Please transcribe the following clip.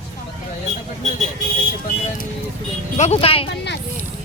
बघू काय.